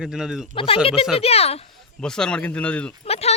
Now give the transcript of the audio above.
ತಿನ್ನೋದು ಇದು. ಬಸ್ಸಾರು, ಬಸ್ಸಾರು. ತಿಂತಿದ್ಯಾ? ಬಸ್ಸಾರು ಮಾಡ್ಕೊಂಡು ತಿನ್ನೋದು ಇದು. ಮತ್ತೆ.